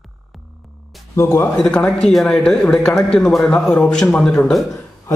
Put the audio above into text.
നോക്കുക, ഇത് കണക്ട് ചെയ്യാനായിട്ട് ഇവിടെ കണക്ട് എന്ന് പറയുന്ന ഒരു ഓപ്ഷൻ വന്നിട്ടുണ്ട്.